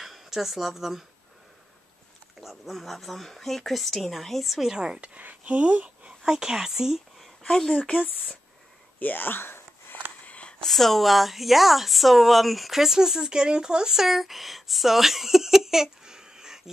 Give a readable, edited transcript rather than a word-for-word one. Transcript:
Just love them. Love them, love them. Hey, Christina. Hey, sweetheart. Hey. Hi, Cassie. Hi, Lucas. Yeah. So, yeah. So, Christmas is getting closer. So,